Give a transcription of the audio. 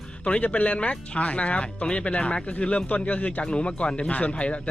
ตรงนี้จะเป็นแลนด์มาร์ค ใช่ นะครับ ใช่ ตรงนี้จะเป็นแลนด์มาร์คก็คือเริ่มต้นก็คือจากหนูมาก่อนแต่มี ใช่ สวนไผ่แต่